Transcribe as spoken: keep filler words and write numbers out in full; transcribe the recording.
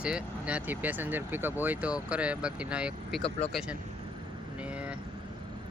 છે, ત્યાંથી passenger pickup હોય તો કરે, બાકી ના એક પિકઅપ લોકેશન ને.